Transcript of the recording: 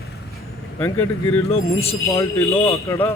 వెంకటగిరిలో మున్సిపాలిటీలో అక్కడ